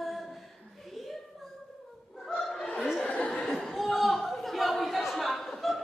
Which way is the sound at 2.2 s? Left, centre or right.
Centre.